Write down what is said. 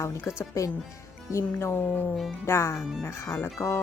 นี่ก็จะเป็นยิมโน ด่างนะคะ แล้วก็